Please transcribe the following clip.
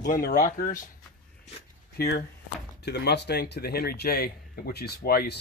Blend the rockers here to the Mustang to the Henry J, which is why you